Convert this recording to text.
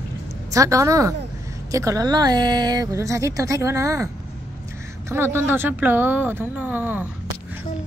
Sao đó nó chứ còn lo lo của chúng ta thích tôi thích đó nè. Thằng nào tuân tao sắp lỡ thằng nào.